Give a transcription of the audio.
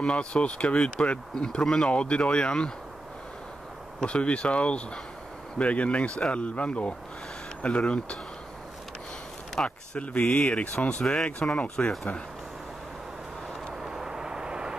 Så ska vi ut på en promenad idag igen. Och så visa oss vägen längs älven då. Eller runt Axel V. Erikssons väg som den också heter.